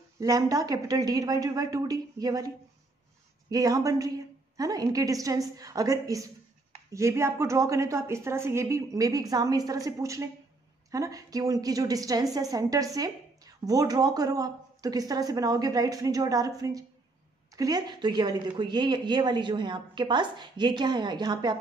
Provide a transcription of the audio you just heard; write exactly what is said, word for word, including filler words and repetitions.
Lambda capital D divided by two D, ये वाली ये यहाँ बन रही है, है ना, इनके डिस्टेंस। अगर इस ये भी आपको ड्रॉ करने तो आप इस तरह से ये भी may be exam में इस तरह से पूछ लें, है ना, कि उनकी जो डिस्टेंस है सेंटर से वो ड्रॉ करो आप, तो किस तरह से बनाओगे ब्राइट फ्रिंज और dark fringe, clear. तो ये वाली देखो, ये ये वाली जो है आपके पास, ये क्या है, यहाँ पे आप।